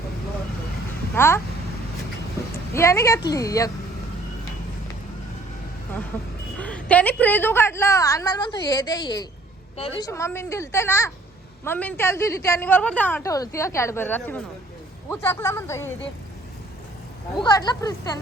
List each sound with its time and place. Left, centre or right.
1.1 s speech: centre
2.7 s a woman's voice: centre
6.6 s a woman's voice: centre
17.3 s a woman's voice: centre